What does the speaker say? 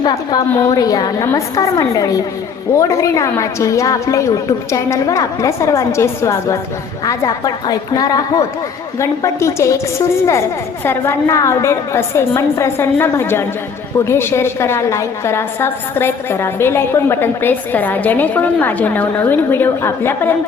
बाप्पा मोरया. नमस्कार मंडळी, ओढ हरिनामाची या आपल्या यूट्यूब चॅनलवर आपल्या सर्वांचे स्वागत. आज आपण ऐकणार आहोत गणपतीचे एक सुंदर, सर्वांना आवडेल असे मनप्रसन्न भजन. पुढे शेअर करा, लाईक करा, सबस्क्राईब करा, bell icon button press करा, जेणेकरून माझे नवनवीन व्हिडिओ आपल्यापर्यंत.